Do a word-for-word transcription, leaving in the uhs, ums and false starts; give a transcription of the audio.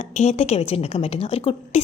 ഏത്തക്ക വെച്ചുണ്ടാക്കാൻ പറ്റുന്ന ഒരു കുട്ടി.